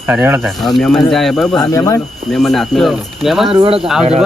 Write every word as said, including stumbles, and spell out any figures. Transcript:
અરે હેડો તાર. હવે મહેમાન જાય બરોબર. હા, મહેમાન? મહેમાન હાથમાં લઈ લો. મહેમાન આવજો.